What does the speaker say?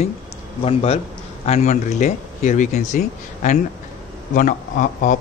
One bulb and one relay here we can see, and one op.